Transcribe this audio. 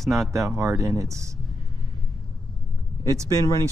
It's not that hard, and it's been running.